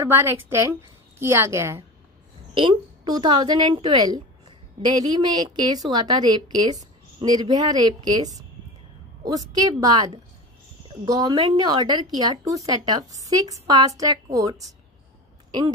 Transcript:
बार extend किया गया है। इन 2012 दिल्ली में एक केस हुआ था, rape case, Nirbhaya rape case. उसके बाद गवर्नमेंट ने ऑर्डर किया to set up 6 fast track courts in।